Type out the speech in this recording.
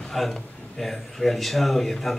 Han realizado y están